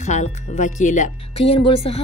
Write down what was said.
Xalq vakili. Qiyin bo'lsa ham.